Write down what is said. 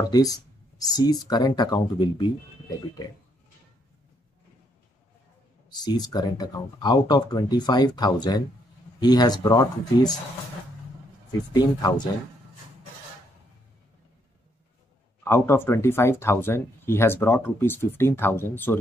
This C's current account will be debited. C's current account. Out of 25,000, he has brought rupees 15,000. Out of 25,000, he has brought rupees 15,000. So